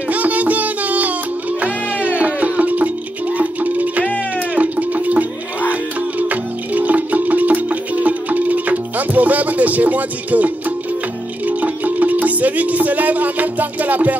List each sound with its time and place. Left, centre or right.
0.1 s music: right